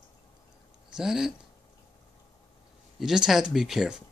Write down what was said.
Is that it? You just have to be careful.